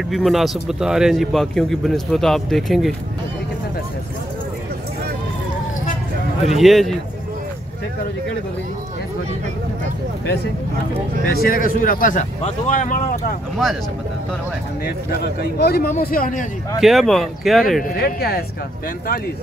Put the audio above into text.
भी मुनासिब बता रहे हैं जी बाकियों की बनिस्बत, आप देखेंगे। फिर ये जी चेक करो जी, केड़े बकरी जी, पैसे पैसे का सूरा पैसा बस वो है माड़ा होता हमारे से पता तो है। ओ जी मामो से आने जी। क्या रेट? रेट क्या है इसका? 45।